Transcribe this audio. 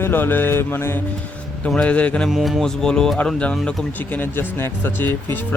ললে মানে তোমরা এদের এখানে মোমোস বলো, আরও নানান রকম চিকেনের যে স্ন্যাক্স আছে, ফিশ ফ্রাই।